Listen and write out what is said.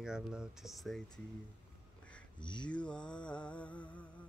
I love to say to you, you are.